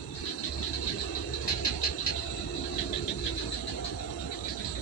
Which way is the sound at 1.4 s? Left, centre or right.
Left.